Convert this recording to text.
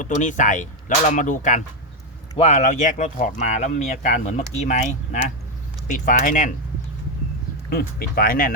ตัวนี้ใส่แล้วเรามาดูกัน ว่าเราแยกแล้วถอดมาแล้วมีอาการเหมือนเมื่อกี้ไหมนะ ปิดฝาให้แน่น ปิดฝาให้แน่น